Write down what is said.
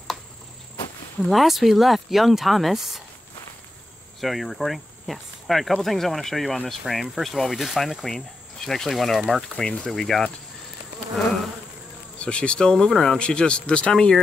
When last we left young Thomas. So you're recording? Yes. All right, a couple things I want to show you on this frame. First of all, we did find the queen. She's actually one of our marked queens that we got. So she's still moving around. She just, this time of year,